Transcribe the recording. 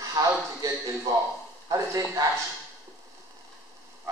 How to get involved, how to take action.